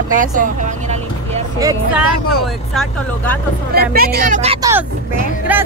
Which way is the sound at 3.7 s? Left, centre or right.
Right.